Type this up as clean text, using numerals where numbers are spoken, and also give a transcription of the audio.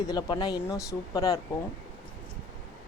இதில் பண்ணால் இன்னும் சூப்பராக இருக்கும்.